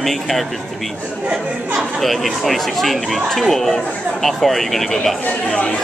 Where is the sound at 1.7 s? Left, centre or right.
Centre.